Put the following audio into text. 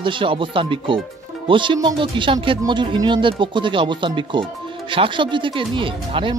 উদ্দেশ্যে অবস্থান বিক্ষোভ। পশ্চিমবঙ্গ কিষাণ ক্ষেত মজুর ইউনিয়নদের পক্ষ থেকে অবস্থান বিক্ষোভ। শাকসবজি থেকে নিয়ে ধানের।